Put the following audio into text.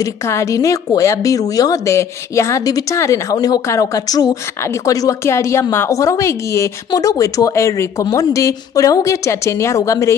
Thirikari nĩ kuoya mbiru yothe ya thibitarĩ, na hau niho Carol Katrue angĩkorirwo akĩaria ma ũhoro wĩgiĩ mũndũ gwĩtwo Eric Omondi ũrĩa ugĩte atĩ nĩ arũgamĩrĩire.